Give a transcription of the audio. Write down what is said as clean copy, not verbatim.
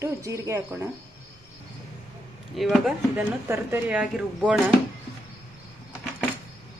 ಜೀರಿಗೆ ಹಾಕೋಣ. ಇವಾಗ ಇದನ್ನು ತರ್ತರಿಯಾಗಿ ರುಬ್ಬೋಣ.